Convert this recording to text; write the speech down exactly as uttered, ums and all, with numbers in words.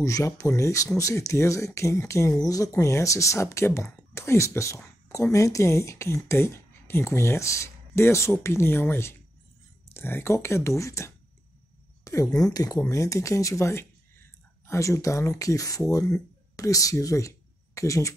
O japonês, com certeza, quem, quem usa, conhece, sabe que é bom. Então é isso, pessoal. Comentem aí, quem tem, quem conhece, dê a sua opinião aí. Tá? E qualquer dúvida, perguntem, comentem que a gente vai ajudar no que for preciso aí. Que a gente